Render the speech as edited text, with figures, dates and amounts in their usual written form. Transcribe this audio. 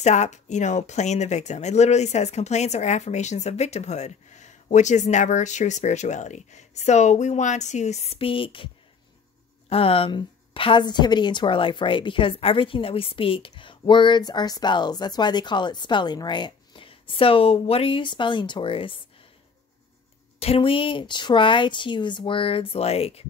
Stop, playing the victim. It literally says complaints are affirmations of victimhood, which is never true spirituality. So we want to speak positivity into our life, right? Because everything that we speak, words are spells. That's why they call it spelling, right? So what are you spelling, Taurus? Can we try to use words like